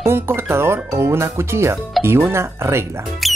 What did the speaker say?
Un cortador o una cuchilla y una regla.